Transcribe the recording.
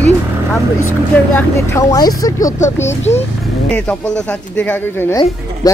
हाम्रो स्कुटर राख्ने ठाउँ आइसक्यो त बेबी। ए चप्पल त साँच्ची देखाएकै छैन है।